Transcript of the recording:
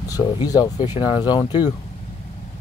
So he's out fishing on his own too.